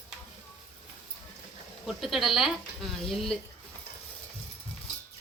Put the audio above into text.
பொட்டுக்கடலை, எள்ளு.